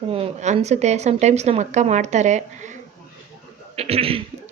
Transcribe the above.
ಅನಿಸುತ್ತೆ. ಸಮ್ಟೈಮ್ಸ್ ನಮ್ಮ ಅಕ್ಕ ಮಾಡ್ತಾರೆ.